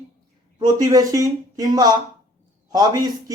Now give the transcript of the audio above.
প্রতিবেশী কিংবা হবিস।